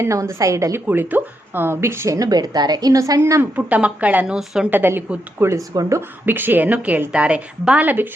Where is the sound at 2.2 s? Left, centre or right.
Right.